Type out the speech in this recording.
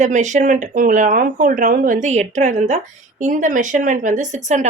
இந்த மெஷர்மெண்ட் உங்களை ஆம் ஹோல் ரவுண்ட் வந்து 8.5 இருந்தால் இந்த மெஷர்மெண்ட் வந்து 6.5.